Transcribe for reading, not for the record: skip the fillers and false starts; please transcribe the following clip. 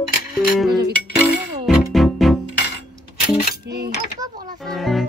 Moi, j'avais On compte pas pour la fin.